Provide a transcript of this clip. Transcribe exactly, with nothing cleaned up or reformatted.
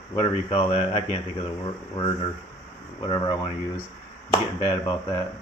Whatever you call that. I can't think of the wor- word or whatever I want to use. I'm getting bad about that.